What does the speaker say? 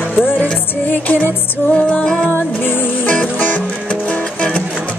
But it's taking its toll on me.